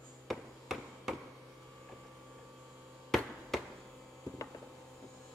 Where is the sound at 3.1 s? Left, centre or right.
Centre.